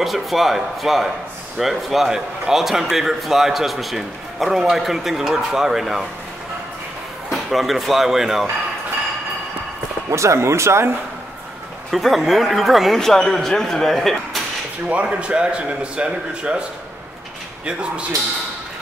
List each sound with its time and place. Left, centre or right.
0.0 s a man's voice: centre
7.2 s a man's voice: centre
10.0 s speech: right
11.9 s a man's voice: centre
14.9 s speech: right